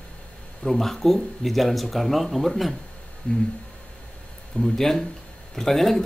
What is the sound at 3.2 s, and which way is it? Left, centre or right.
Speech, left.